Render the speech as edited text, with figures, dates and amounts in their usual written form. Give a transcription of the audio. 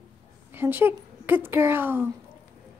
Handshake. Good girl.